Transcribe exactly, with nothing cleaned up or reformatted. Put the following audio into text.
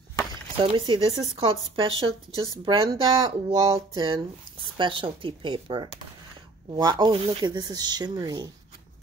So let me see. This is called special, just Brenda Walton specialty paper. Wow. Oh, look at this, is shimmery.